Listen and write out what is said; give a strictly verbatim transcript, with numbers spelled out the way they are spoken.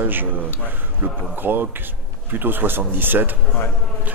euh, le punk rock, plutôt soixante-dix-sept. Ouais.